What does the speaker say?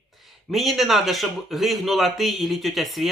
Мені не надо, щоб гигнула ти или тетя Света.